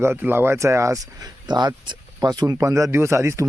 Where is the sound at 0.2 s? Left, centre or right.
Right.